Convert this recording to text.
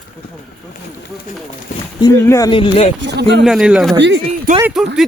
ইন্না লিল্লাহ, ইন্না লিল্লাহ। তুই।